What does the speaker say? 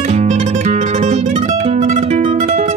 (no speech)